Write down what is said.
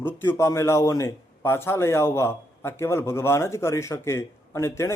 મૃત્યુ પામેલાઓને પાછા લઈ આવવા આ કેવલ ભગવાન જ કરી શકે અને તેણે.